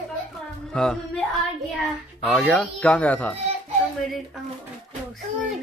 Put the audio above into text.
हाँ। मैं आ गया। आ गया? कहाँ गया था?